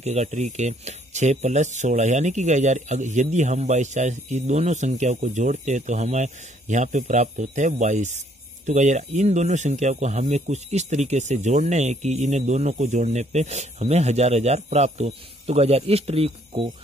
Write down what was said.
का ट्रिक है 6 प्लस 16, यानी कि गाइस यार यदि हम बाई चांस ये दोनों संख्याओं को जोड़ते हैं तो हमें यहाँ पे प्राप्त होता है 22। तो गाइस यार इन दोनों संख्याओं को हमें कुछ इस तरीके से जोड़ने हैं कि इन्हें दोनों को जोड़ने पे हमें हजार हजार प्राप्त हो। तो गाइस यार इस ट्रिक को।